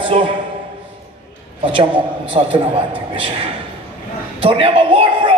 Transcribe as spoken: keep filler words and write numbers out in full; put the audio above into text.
Adesso facciamo un salto in avanti invece. Torniamo a Warfront!